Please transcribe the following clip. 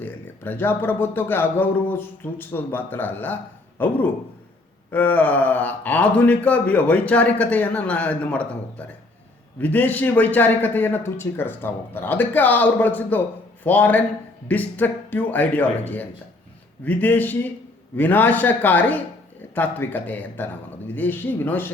ಪ್ರಜಾಪ್ರಭುತ್ವಕ್ಕೆ ಅಗೌರವ ಸೂಚಿಸೋದು ಮಾತ್ರ ಅಲ್ಲ, ಅವರು ಆಧುನಿಕ ವೈಚಾರಿಕತೆಯನ್ನು ಇದು ಮಾಡ್ತಾ ಹೋಗ್ತಾರೆ, ವಿದೇಶಿ ವೈಚಾರಿಕತೆಯನ್ನು ತುಚ್ಛೀಕರಿಸ್ತಾ ಹೋಗ್ತಾರೆ. ಅದಕ್ಕೆ ಅವ್ರು ಬಳಸಿದ್ದು foreign destructive ideology ಅಂತ, ವಿದೇಶಿ ವಿನಾಶಕಾರಿ ತಾತ್ವಿಕತೆ ಅಂತ ನಾವು ಅನ್ನೋದು, ವಿದೇಶಿ ವಿನಾಶ.